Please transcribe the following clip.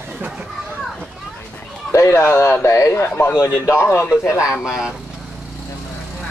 Đây là để mọi người nhìn rõ hơn, tôi sẽ làm.